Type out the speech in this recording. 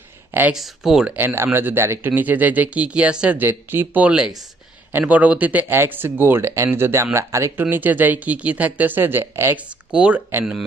X4। And আমরা যদি আরেকটু নিচে যাই যে কি কি আছে, যে XXX and পরবর্তীতে x gold. And যদি আমরা আরেকটু নিচে যাই কি কি থাকতেছে, যে x core and.